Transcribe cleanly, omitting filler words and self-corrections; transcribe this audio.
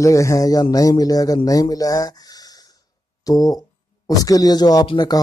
हैं या नहीं मिले। अगर नहीं मिले हैं तो उसके लिए जो आपने कहा।